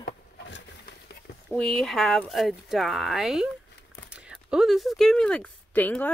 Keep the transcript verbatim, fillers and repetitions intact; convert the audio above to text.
We have a die. Oh, this is giving me like stained glass.